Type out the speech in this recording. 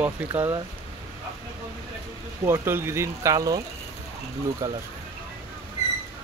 Coffee colour, bottle green, কালো, blue colour.